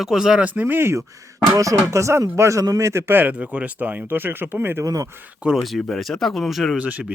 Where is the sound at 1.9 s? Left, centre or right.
Right.